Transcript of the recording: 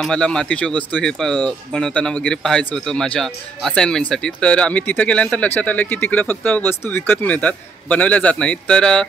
आम्हाला मातीच्या वस्तू हे बनवताना वगैरे पाहायचं होतं माझ्या असाइनमेंटसाठी. तर आम्ही तिथं गेल्यानंतर लक्षात आलं की तिकडं फक्त वस्तू विकत मिळतात, बनवल्या जात नाहीत. तर.